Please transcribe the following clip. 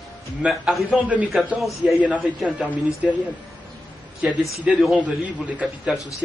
Mais arrivé en 2014, il y a eu un arrêté interministériel qui a décidé de rendre libre les capitales sociales.